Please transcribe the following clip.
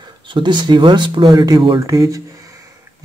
So this reverse polarity voltage